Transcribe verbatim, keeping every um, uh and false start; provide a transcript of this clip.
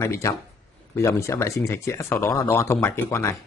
Này bị chập. Bây giờ mình sẽ vệ sinh sạch sẽ, sau đó là đo thông mạch cái con này.